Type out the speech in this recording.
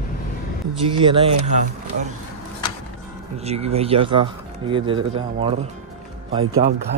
जिगी है ना ये, हाँ, और जिगी भैया का ये दे देते हैं हम ऑर्डर। भाई क्या।